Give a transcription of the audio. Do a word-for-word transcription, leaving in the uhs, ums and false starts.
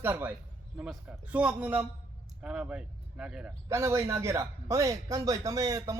નમસ્કાર ભાઈ. નમસ્કાર. શું આપનું નામ? કાનાભાઈ નાગેરા. કાનાભાઈ નાગેરા. હવે કાનભાઈ, તમે તમા-